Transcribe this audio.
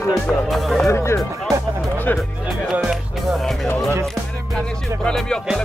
Kardeşim problem yok.